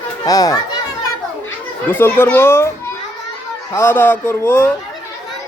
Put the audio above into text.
হ্যাঁ, গোসল করব, খাওয়া দাওয়া করব।